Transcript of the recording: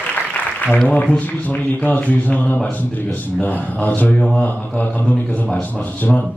영화 보시기 전이니까 주의사항 하나 말씀드리겠습니다. 저희 영화 아까 감독님께서 말씀하셨지만.